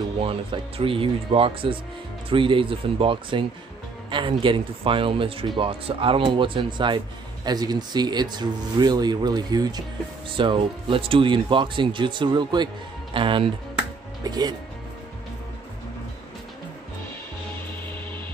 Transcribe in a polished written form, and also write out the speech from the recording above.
One. It's like three huge boxes, 3 days of unboxing, and getting to final mystery box. So I don't know what's inside. As you can see, it's really, really huge. So let's do the unboxing jutsu real quick and begin.